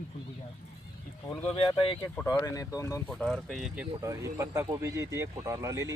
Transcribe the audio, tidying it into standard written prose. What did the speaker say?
फुलगोबी. ही फुलगोबी आता एक एक फुटावर आहे, नाही दोन दोन फुटावर, काही एक एक फुटावर. ही पत्ता कोबी जी ती 1 फुटावर लावलेली.